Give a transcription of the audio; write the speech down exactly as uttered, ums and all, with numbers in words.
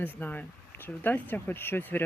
Не знаю, чи вдасться хоч щось врятувати.